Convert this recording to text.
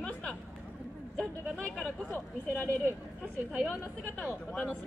ました。ジャンルがないからこそ見せられる多種多様な姿をお楽しみ。